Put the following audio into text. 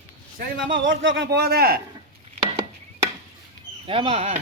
சரி மாமா, ஓரத்தில் உட்காந்து போகாத. ஏமா.